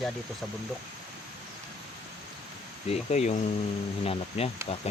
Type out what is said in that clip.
Dito sa bundok. Di ikaw yung hinanap niya. Kaka.